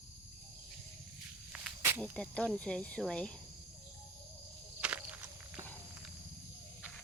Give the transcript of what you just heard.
มีแต่ต้นสวยๆ